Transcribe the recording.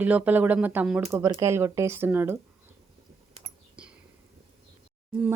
లోపల కూడా మా తమ్ముడు కొబ్బరికాయలు కొట్టేస్తున్నాడు.